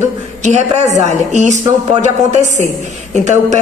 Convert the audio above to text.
De represália, e isso não pode acontecer. Então eu peço